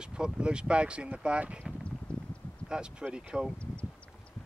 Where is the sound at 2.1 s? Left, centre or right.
Centre.